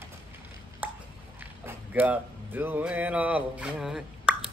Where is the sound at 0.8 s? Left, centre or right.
Centre.